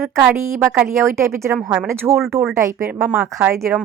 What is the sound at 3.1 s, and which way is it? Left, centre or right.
Speech, centre.